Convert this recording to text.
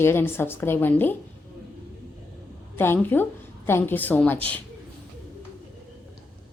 And subscribe అండి. Thank you, thank you so much.